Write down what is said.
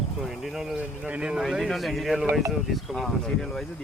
So ఎండినోళ్ళు ఎండినట్టు serial wise తీసుకోబోతున్నారు. Serial wise.